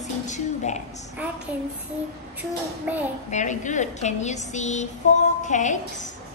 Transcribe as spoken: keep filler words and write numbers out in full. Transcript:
See two beds. I can see two beds. Very good. Can you see four cakes?